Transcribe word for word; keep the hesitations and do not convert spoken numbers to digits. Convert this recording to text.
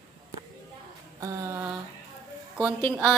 Uh, konting